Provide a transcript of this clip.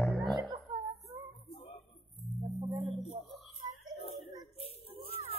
Il y a un problème de boîte.